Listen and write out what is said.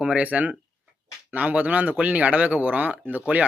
குமரேசன். நாம் பார்த்தோம்னா அந்த கோழி நீங்கள் அடை வைக்க போகிறோம். இந்த கோழி.